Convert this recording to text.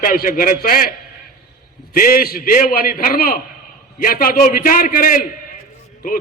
आवश्यक गरज आहे. देश, देव आणि धर्म याचा जो विचार करेल तो.